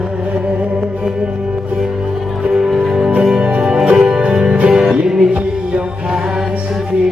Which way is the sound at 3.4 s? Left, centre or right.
Right.